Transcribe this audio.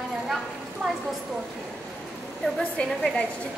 O que tu mais gostou aqui? Eu gostei, na verdade, de